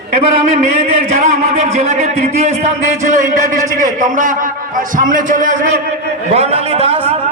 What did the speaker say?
এবার আমি মেয়েদের যারা আমাদের জেলাকে তৃতীয় স্থান দিয়েছিল ইন্টার ডিস্ট্রিক্টে, তোমরা সামনে চলে আসবে। বর্ণালী দাস।